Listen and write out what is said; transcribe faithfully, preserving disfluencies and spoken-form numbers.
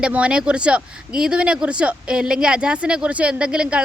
എന്റെ മോനെക്കുറിച്ചോ ഗീതുവിനെക്കുറിച്ചോ അല്ലെങ്കിൽ അജാസിനെ കുറിച്ചോ എന്തെങ്കിലും.